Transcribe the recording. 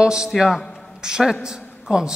Hostia przed.